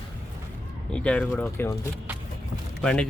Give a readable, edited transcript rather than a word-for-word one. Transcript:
ఈ టైర్ కూడా ఓకే ఉంది బండి.